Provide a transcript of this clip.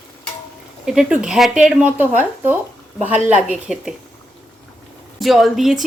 এটা একটু ঘ্যাটের মতো হয়, তো ভাল লাগে খেতে। জল দিয়েছি।